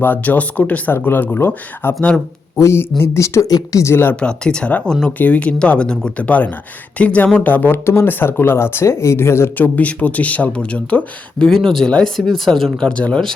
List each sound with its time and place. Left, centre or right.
0.0 s speech: left
2.6 s speech: left
3.9 s speech: left
4.2 s speech: centre; by 9.6 s left
9.7 s speech: centre